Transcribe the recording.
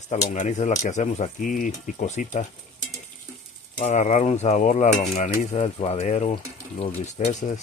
Esta longaniza es la que hacemos aquí, picosita. Va a agarrar un sabor la longaniza, el suadero, los bisteces.